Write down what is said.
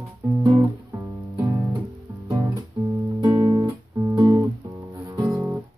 (no speech)